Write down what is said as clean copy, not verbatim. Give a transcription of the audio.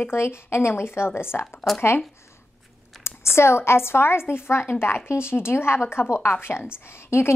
And then we fill this up, okay? So as far as the front and back piece, you do have a couple options. You can